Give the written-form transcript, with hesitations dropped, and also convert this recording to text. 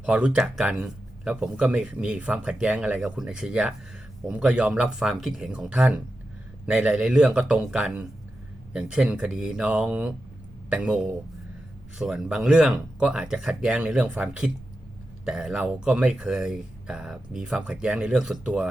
พอรู้จักกัน แล้วผมก็ไม่มีความขัดแย้งอะไรกับคุณอัจฉริยะ ผมก็ยอมรับความคิดเห็นของท่าน ในหลาย ๆ เรื่องก็ตรงกัน อย่างเช่นคดีน้องแตงโม ส่วนบางเรื่องก็อาจจะขัดแย้งในเรื่องความคิด แต่เราก็ไม่เคย มีความขัดแย้งในเรื่องส่วนตัว